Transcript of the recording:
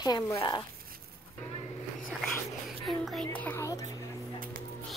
Camera. So guys, I'm going to hide.